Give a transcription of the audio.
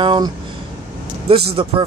This is the perfect